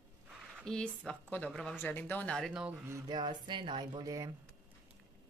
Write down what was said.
I svako dobro vam želim do narednog videa. Sve najbolje.